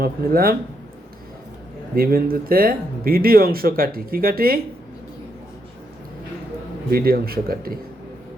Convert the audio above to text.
মাপ নিলাম। বি বিন্দুতে বিডি অংশ কাটি। কি কাটি? বিডি অংশ কাটি।